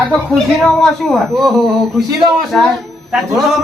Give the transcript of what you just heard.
આ તો ખુશીનો વાસુ હે. ઓહો, ખુશી નો વાસુ.